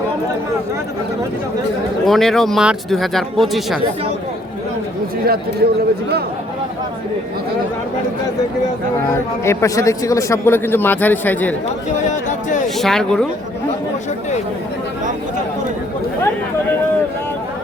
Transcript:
15 March 2025 আজ। আর এ পাশে দেখছি এগুলো সবগুলো কিন্তু মাঝারি সাইজের ষাঁড় গরু।